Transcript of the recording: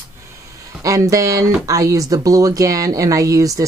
And then I used the blue again, and I used